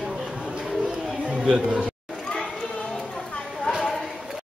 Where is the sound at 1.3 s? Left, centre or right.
Right.